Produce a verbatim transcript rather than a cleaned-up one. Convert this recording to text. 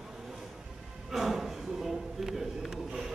起诉书，经典刑事审。